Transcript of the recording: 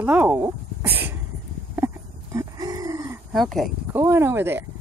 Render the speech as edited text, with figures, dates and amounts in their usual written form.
Hello. Okay, go on over there.